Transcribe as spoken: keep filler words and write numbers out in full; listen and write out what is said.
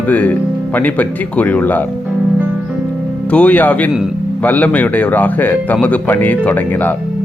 பணி பற்றி கூறியுள்ளார். தூயாவின் வல்லமையுடையவராக தமது பணியை தொடங்கினார்.